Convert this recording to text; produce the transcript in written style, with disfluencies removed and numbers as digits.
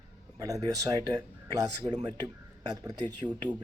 വളരെ ദിവസമായിട്ട് ക്ലാസ്സുകളും മറ്റും, അത് പ്രത്യേകിച്ച് യൂട്യൂബിൽ.